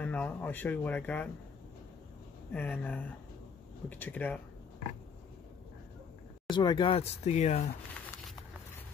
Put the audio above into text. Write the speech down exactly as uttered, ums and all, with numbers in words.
And I'll, I'll show you what I got, and uh, we can check it out. Here's what I got. It's the uh,